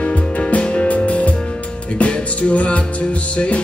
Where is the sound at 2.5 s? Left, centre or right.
Left.